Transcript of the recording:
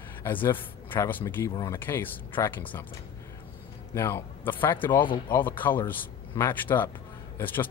As if Travis McGee were on a case tracking something. Now, the fact that all the colors matched up is just